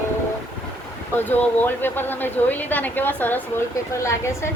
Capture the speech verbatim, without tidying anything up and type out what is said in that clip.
તો જો વોલપેપર તમે જોઈ લીધા ને, કેવા સરસ વોલપેપર લાગે છે.